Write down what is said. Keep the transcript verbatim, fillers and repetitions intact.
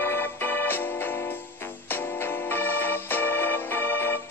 (no speech)